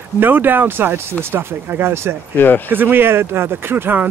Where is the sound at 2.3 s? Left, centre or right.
Left.